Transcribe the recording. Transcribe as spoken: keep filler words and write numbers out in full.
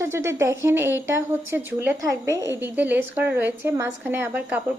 যদি দেখেন এইটা হচ্ছে ঝুলে থাকবে, এই দিক দিয়ে লেস করা রয়েছে, মাঝখানে আবার কাপড়।